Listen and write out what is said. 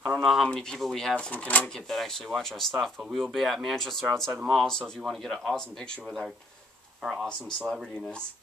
I don't know how many people we have from Connecticut that actually watch our stuff, but we will be at Manchester outside the mall, so if you want to get an awesome picture with our awesome celebrityness.